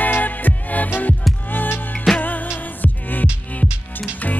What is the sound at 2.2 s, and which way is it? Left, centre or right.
Music, left.